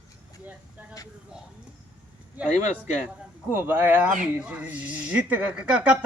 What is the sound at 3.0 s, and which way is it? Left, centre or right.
Speech, right.